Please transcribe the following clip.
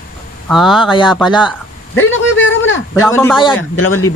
Ah, kaya pala. Dali na kuya, bayaran mo na. Wala akong pambayad. 2,000.